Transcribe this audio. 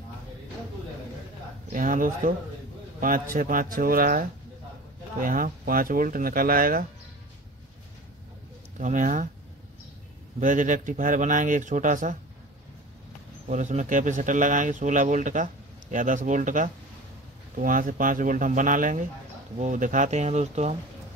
यहाँ दोस्तों 5 6 5 6 हो रहा है, तो यहाँ 5 वोल्ट निकल आएगा। तो हम यहाँ ब्रिज रेक्टिफायर बनाएंगे एक छोटा सा, और उसमें कैपेसिटर लगाएंगे 16 वोल्ट का या 10 वोल्ट का, तो वहाँ से 5 वोल्ट हम बना लेंगे। तो वो दिखाते हैं दोस्तों हम।